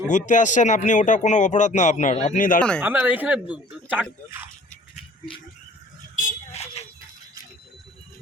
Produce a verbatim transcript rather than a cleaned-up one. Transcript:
ঘুরতে আসছেন আপনি, ওটা কোনো অপরাধ না আপনার। আপনি দাঁড়ান। আমার এখানে চাক।